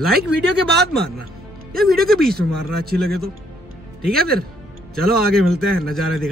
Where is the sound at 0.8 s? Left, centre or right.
Right.